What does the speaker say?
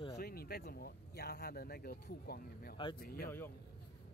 所以你再怎么压它的那个曝光有没有？还没有用。